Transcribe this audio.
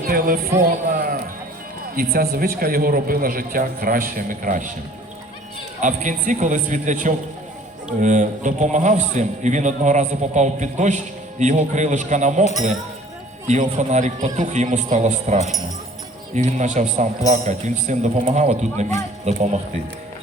Телефона. І ця звичка його робила життя кращим і кращим. А в кінці, коли світлячок допомагав всім, і він одного разу попав під дощ, і його крилишка намокли, і його фонарик потух, і йому стало страшно. І він почав сам плакати, він всім допомагав, а тут не міг допомогти.